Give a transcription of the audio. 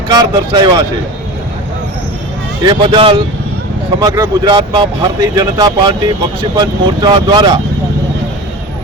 દર્શાવ્યા છે. એ બદલ સમગ્ર ગુજરાતમાં ભારતીય જનતા પાર્ટી બક્ષીપંચ મોરચા દ્વારા.